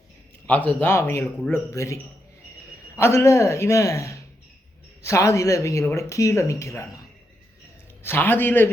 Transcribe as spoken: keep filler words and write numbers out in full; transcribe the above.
அதுதான் அவங்களுக்குள்ள வெறி. அதில் இவன் சாதியில் இவங்களை விட கீழே நிற்கிறான். சாதியில்.